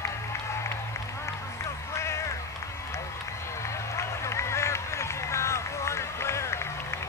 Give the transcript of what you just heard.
Let's go, Claire. Let's go, Claire. Finish it now. 400 Claire.